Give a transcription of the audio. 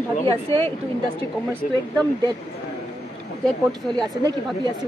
Bhabi ase, etu industry commerce tu ekdam dead portfolio ase na ki bhabi ase.